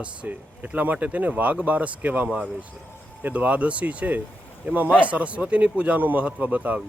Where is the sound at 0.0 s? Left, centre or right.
Right.